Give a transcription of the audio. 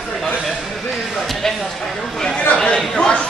Push.